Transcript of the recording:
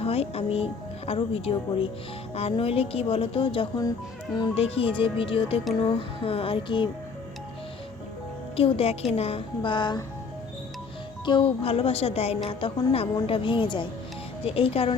হয় আমি আরও ভিডিও করি। আর নইলে কি বলো তো, যখন দেখি যে ভিডিওতে কোনো আর কি কেউ দেখে না বা কেউ ভালোবাসা দেয় না, তখন না মনটা ভেঙে যায়। যে এই কারণে।